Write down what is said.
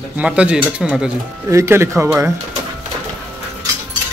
माता जी, लक्ष्मी माता जी। ये क्या लिखा हुआ है?